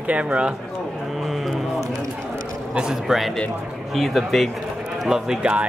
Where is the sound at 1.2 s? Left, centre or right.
Centre.